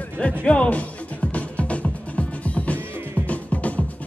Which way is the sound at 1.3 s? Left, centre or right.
Left.